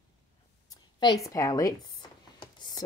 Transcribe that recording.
Face palettes.